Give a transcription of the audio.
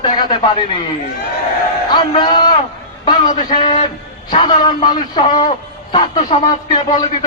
দেখাতে পারিনি। আমরা বাংলাদেশের সাধারণ মানুষ সহ ছাত্র সমাজকে বলে দিতে।